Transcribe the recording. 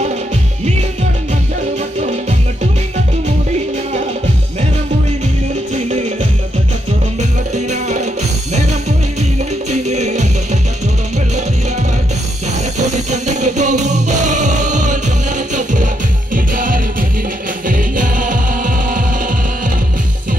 മീനും അഞ്ചാറ് വട്ടം അങ്ങോട്ടും ഇങ്ങോട്ടും ഓടി ഞാൻ. നേരം പോയി മീനും ചീന് അന്നത്തെ കച്ചവടം വെള്ളത്തിലായി. നേരം പോയി മീനും ചീന് അന്നത്തെ കച്ചവടം വെള്ളത്തിലായി. ചാലക്കുടി ചന്തക്ക് പോകുമ്പോൾ ചന്ദനച്ചോപ്പുള്ള പെണ്ണിനെ കണ്ടേ ഞാൻ.